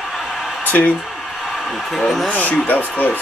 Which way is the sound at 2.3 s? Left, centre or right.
Left.